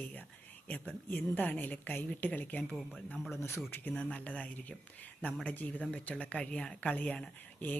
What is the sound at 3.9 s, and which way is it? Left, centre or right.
Speech, left.